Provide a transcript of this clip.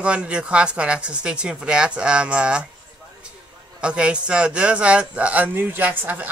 Going to do Costco next, so stay tuned for that. Okay, so there's a new Jakks.